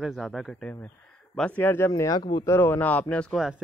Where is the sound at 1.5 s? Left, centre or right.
Left.